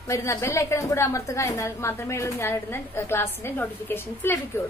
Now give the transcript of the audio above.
വരുന്ന ബെൽ ഐക്കണും കൂടെ അമർത്തുക. എന്നാൽ മാത്രമേ ഉള്ളൂ ഞാനിടുന്ന ക്ലാസ്സിന്റെ നോട്ടിഫിക്കേഷൻസ് ലഭിക്കുകയുള്ളൂ.